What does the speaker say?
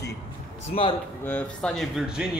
Zmarł w stanie Virginia.